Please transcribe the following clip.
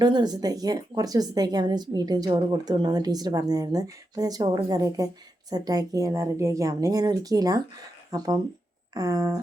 3 ദിവസത്തേക്ക്, കുറച്ച് ദിവസത്തേക്ക് അവന് വീട്ടിൽ നിന്ന് ചോറ് കൊടുത്തു വിടണമെന്ന് ടീച്ചർ പറഞ്ഞായിരുന്നു. അപ്പോൾ ഞാൻ ചോറും കറിയൊക്കെ സെറ്റാക്കി എല്ലാം റെഡിയാക്കി. അവനെ ഞാൻ ഒരുക്കിയില്ല. അപ്പം.